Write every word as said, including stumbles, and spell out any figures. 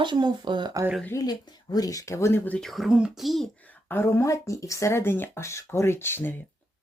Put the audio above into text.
Смажимо в аерогрилі горішки. Вони будуть хрумкі, ароматні і всередині аж коричневі.